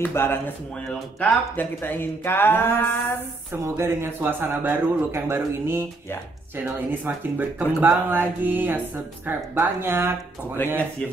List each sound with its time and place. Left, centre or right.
0.0 s speech: left
3.6 s speech: right
10.6 s speech: left